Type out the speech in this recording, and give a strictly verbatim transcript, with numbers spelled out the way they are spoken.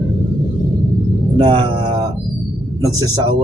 Na nagsasawa.